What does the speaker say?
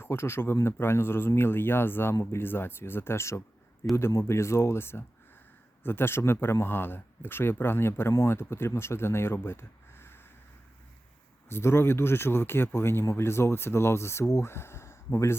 Хочу, щоб ви мене правильно зрозуміли, я за мобілізацію, за те, щоб люди мобілізовувалися, за те, щоб ми перемагали. Якщо є прагнення перемоги, то потрібно щось для неї робити. Здорові дуже чоловіки повинні мобілізовуватися до лав ЗСУ.